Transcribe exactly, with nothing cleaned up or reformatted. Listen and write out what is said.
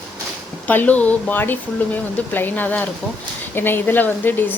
பல்லு பாடி ஃபுல்லுமே வந்து ப்ளைனாக தான் இருக்கும். ஏன்னா இதில் வந்து டிசைன்.